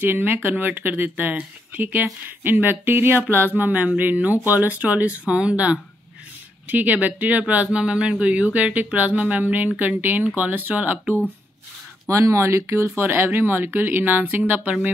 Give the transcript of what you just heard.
Chain में convert कर देता है, ठीक है। In bacteria plasma membrane no cholesterol is found the, ठीक है। Bacteria plasma membrane को eukaryotic plasma membrane contain cholesterol up to 1 molecule for every molecule, enhancing the.